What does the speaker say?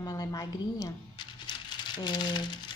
Ela é magrinha,